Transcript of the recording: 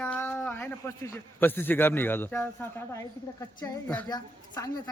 आहे ना 3500. 3500 गाब नाही का अजून? त्या सात आठ आहे तिकडे, कच्च्या आहे. या ज्या चांगल्या.